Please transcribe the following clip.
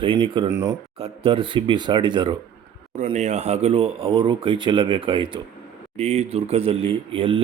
ಸೈನಿಕರನ್ನು ಕತ್ತರಿಸಿ ಬಿಸಾಡಿದರು. ಮೂರನೆಯ ಹಗಲು ಅವರೂ ಕೈಚೆಲ್ಲಬೇಕಾಯಿತು. ಇಡೀ ದುರ್ಗದಲ್ಲಿ.